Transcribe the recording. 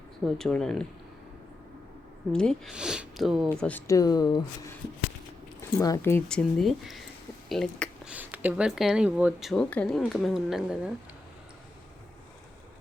So చూడండి ఉంది. So first మాకే ఇచ్చింది. లైక్ ఎవరికైనా ఇవ్వచ్చు, కానీ ఇంకా మేము ఉన్నాం కదా.